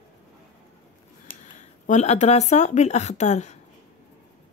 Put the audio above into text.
والأضراس بالأخضر.